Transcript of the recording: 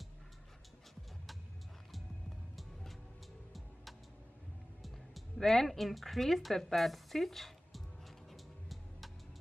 Then increase the third stitch.